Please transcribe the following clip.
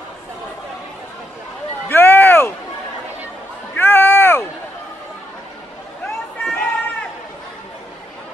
Go! Go!